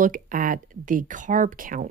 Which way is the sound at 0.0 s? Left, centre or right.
Right.